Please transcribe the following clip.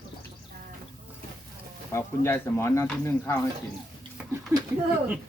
ขอบคุณยายสมรนะที่นึ่งข้าวให้กิน